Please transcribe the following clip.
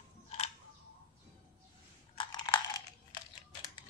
(no speech)